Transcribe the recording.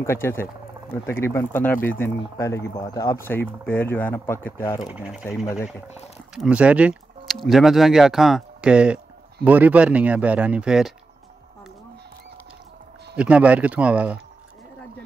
कच्चे थे, तकरीबन 15-20 दिन पहले की बात है। अब सही बेर जो है ना पक के तैयार हो गए हैं, सही मज़े के। मसैर जी, जे मैं तुसें आखां कि बोरी भरनी है बैरा नी, फिर इतना बैर कित्थों आवेगा?